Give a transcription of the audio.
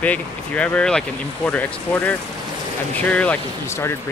Big. If you're ever like an importer exporter, I'm sure like if you started